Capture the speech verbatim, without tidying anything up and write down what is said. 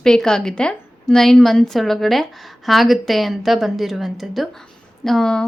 ಬೇಕಾಗಿದೆ. Nine months ಒಳಗಡೆ ಆಗುತ್ತೆ ಅಂತ ಬಂದಿರುವಂಥದ್ದು.